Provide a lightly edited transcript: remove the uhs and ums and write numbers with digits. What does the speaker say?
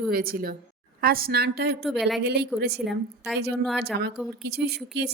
হয়েছিল। আর স্নানটা একটু বেলা গেলেই করেছিলাম, তাই জন্য আর জামা কাপড় কিছুই শুকিয়েছে।